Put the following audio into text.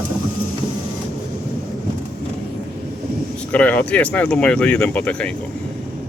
Скрегот є, ну, я думаю, доїдемо потихеньку.